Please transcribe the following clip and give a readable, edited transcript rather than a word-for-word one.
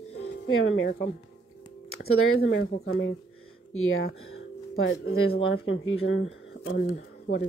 We have a miracle. So there is a miracle coming. Yeah. But there's a lot of confusion on what is.